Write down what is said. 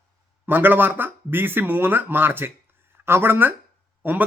മംഗളവാർത്ത BC 3 March. അവിടുന്ന് 9.